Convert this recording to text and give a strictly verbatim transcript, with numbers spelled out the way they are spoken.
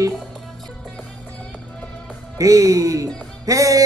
Hey! Hey!